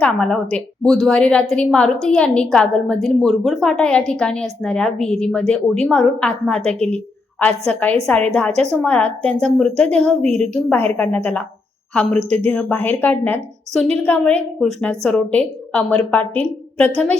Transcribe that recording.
कामाला होते. बुधवारी रात्री मारुती यांनी कागलमधील मुरगुड फाटा या ठिकाणी असणाऱ्या विहिरीमध्ये उडी मारून आत्महत्या केली. आज सकाळी 10:30च्या सुमारात त्यांचा मृतदेह विहिरीतून बाहेर काढण्यात आला. हा मृतदेह बाहेर काढण्यात सुनील कांबळे, कृष्णात सरोटे, अमर पाटील, प्रथमेश.